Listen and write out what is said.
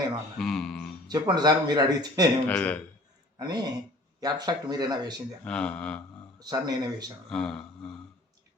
నేను అన్నాను. చెప్పండి సార్ మీరు అడిగితే అదే. అని, అబ్స్ట్రాక్ట్ మీరేనా వేసింది? సార్ నేనే వేశాను.